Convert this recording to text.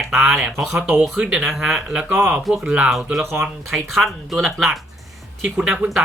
กตาแหละเพราะเขาโตขึ้นเนี่ยนะฮะ แล้วก็พวกเหล่าตัวละครไททันตัวหลักๆ ที่คุณหน้าคุ้นตา